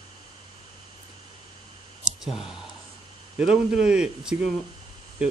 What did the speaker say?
자, 여러분들의 지금.